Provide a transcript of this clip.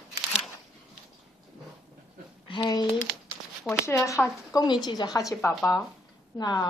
嘿，我是公民记者好奇宝宝。那。